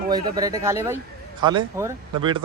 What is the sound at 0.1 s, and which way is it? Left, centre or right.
Speech, centre.